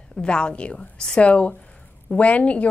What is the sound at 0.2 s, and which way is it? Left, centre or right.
A woman's voice, left.